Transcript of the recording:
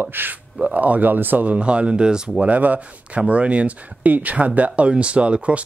Argyll and Sutherland Highlanders, whatever, Cameronians, each had their own style of cross.